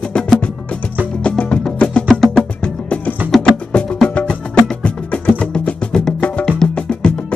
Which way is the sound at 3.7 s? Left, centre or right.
Left.